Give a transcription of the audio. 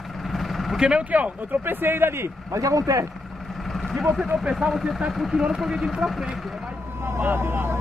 Porque mesmo que, ó, eu tropecei dali. Mas o que acontece? Se você tropeçar, você tá continuando progredindo pra frente. É mais na base lá.